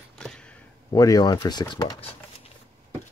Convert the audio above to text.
What do you want for $6?